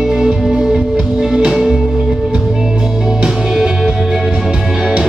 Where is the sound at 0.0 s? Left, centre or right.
Centre.